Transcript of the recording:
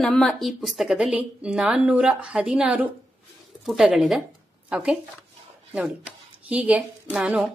ನಮ್ಮ ಈ ಪುಸ್ತಕದಲ್ಲಿ 416 ಪುಟಗಳಿದೆ. ಓಕೆ, ನೋಡಿ, ಹೀಗೆ ನಾನು.